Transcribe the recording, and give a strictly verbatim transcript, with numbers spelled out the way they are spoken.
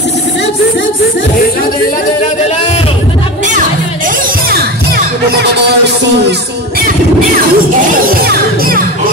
De lado, de lado, de lado, de lado. R C. F L A.